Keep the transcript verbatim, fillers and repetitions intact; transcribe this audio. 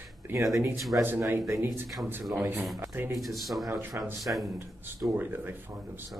You know, they need to resonate, they need to come to life, Mm-hmm. they need to somehow transcend the story that they find themselves.